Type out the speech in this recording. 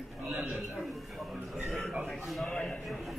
இல்ல.